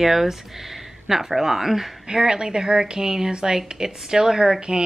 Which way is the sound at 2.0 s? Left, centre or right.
Right.